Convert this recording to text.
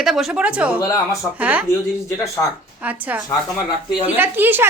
এটা বসে পড়েছো? দুপুরবেলা আমার সব থেকে প্রিয় জিনিস যেটা শাক। আচ্ছা, শাক আমার রাখতেই হবে। এটা কি শাক?